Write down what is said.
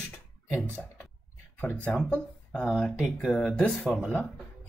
Inside. For example, take this formula.